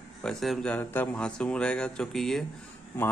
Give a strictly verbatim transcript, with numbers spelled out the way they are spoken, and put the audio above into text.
वैसे हम ज़्यादातर महासमुंद रहेगा, क्योंकि ये।